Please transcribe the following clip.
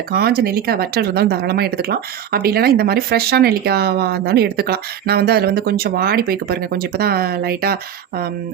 காஞ்ச நெல்லிக்காய் வற்றல் இருந்தாலும் தாராளமாக எடுத்துக்கலாம். அப்படி இல்லைனா இந்த மாதிரி ஃப்ரெஷ்ஷான நெல்லிக்காவாக இருந்தாலும் எடுத்துக்கலாம். நான் வந்து அதில் வந்து கொஞ்சம் வாடி போய்க்கு பாருங்கள். கொஞ்சம் இப்போ தான் லைட்டாக.